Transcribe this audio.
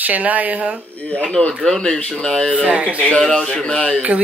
Shania, huh? Yeah, I know a girl named Shania though. Shout out Shania. Cause